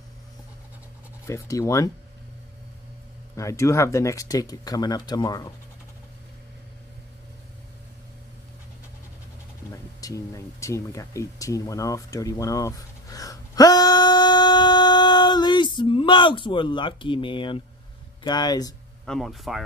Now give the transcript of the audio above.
51. I do have the next ticket coming up tomorrow. 19, 19. We got 18, 1 off, 31 off. Holy smokes, we're lucky, man. Guys, I'm on fire.